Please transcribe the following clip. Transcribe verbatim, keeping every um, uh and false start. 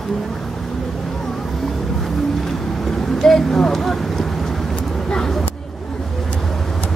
Dead. Oh,